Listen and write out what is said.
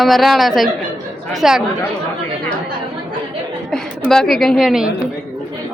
અમારા રાણા સાહેબ શાક, બાકી કઈ છે નહીં.